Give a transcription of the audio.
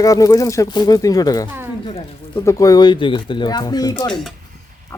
আপনি কইছেন, সে তুমি কইছে 300 টাকা। 300 টাকা। তো কই ওই তো গেছে তাহলে। আপনি ই করেন।